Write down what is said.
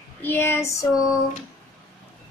Yeah, so.